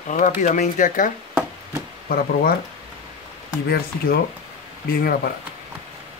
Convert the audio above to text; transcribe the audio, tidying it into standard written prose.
Rápidamente acá para probar y ver si quedó bien el aparato.